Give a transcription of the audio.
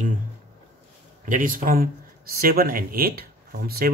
That is from 7 and 8, from 7.